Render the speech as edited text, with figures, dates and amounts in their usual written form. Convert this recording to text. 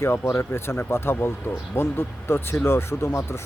অপরের পেছনে কথা বলতো। বন্ধুত্ব ছিল শুধুমাত্র।